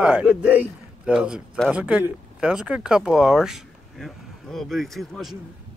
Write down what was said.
Right. Good day. That was a good couple hours. Yeah, a little bitty tooth mushroom.